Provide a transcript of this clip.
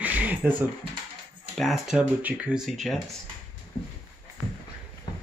There's a bathtub with jacuzzi jets.